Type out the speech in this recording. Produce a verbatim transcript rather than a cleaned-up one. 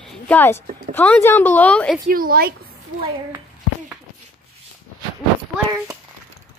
Guys, comment down below if you like flare fishing. And flare.